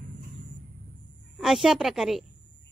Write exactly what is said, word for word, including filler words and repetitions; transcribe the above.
अशा प्रकारे.